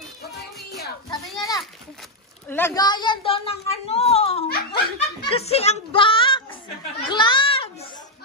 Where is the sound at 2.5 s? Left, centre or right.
Centre; by 4.8 s left.